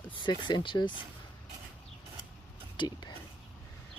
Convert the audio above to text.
6 inches deep.